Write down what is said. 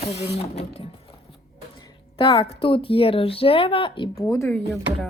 Повинно бути. Так, тут є рожева і буду її обирати.